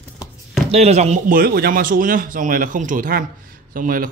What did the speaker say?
Đây là dòng mẫu mới của Yamasu nhá. Dòng này là không chổi than. Dòng này là.